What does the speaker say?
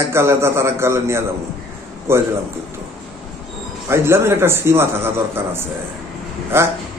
এক গালে দাঁত আর এক গালে নিয়ে যাবো, কয়ে দিলাম। কিন্তু ফাইজলামের একটা সীমা থাকা দরকার আছে। হ্যাঁ।